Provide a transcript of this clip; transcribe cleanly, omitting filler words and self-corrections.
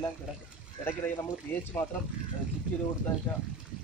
എല്ലാം കിടക്കും. ഇടയ്ക്കിടയ്ക്ക് നമ്മൾ pH മാത്രം ചെക്ക് ചെയ്ത് കൊടുത്താൽ.